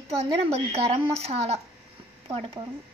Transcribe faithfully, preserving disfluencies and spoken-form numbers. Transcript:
இப்போ வந்து நம்ம கரம் மசாலா போட போகிறோம்.